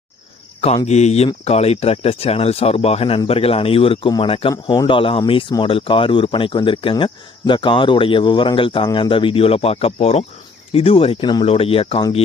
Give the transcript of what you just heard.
காங்கேயம் காலை tractor channel சார்பாக நண்பர்கள் அனைவருக்கும் வணக்கம். ஹோண்டால Amaze model car விற்பனைக்கு வந்திருக்குங்க. இந்த காருடைய விவரங்கள் தாங்க அந்த வீடியோவில் பார்க்க போகிறோம். இது வரைக்கும் நம்மளுடைய காங்கேயம்.